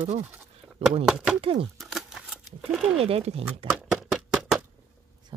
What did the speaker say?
요건 이제 튼튼이에다 해도 되니까. 그래서.